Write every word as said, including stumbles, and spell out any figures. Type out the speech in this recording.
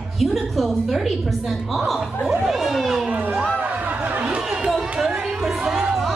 Uniqlo thirty percent off. Oh! Uniqlo thirty percent.